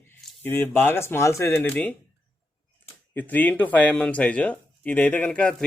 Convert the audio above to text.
ఇది బాగా small size అండి. ఇది 3 into 5 mm size. ఇదైతే కనుక 3.